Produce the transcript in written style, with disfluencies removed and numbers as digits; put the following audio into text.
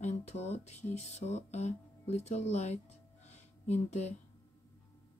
And thought he saw a little light in the.